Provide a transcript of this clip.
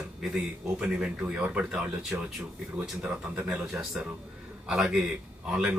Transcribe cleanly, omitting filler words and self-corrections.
ఇది open event, ఎవరు పడితే వాళ్ళు వచ్చేవచ్చు. ఇక్కడికి వచ్చిన తర్వాత అందరినీ అలో చేస్తారు. అలాగే ఆన్లైన్.